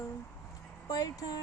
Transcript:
Paithan.